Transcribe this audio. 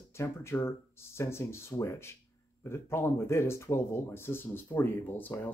Temperature sensing switch. But the problem with it is 12 volt. My system is 48 volts, so I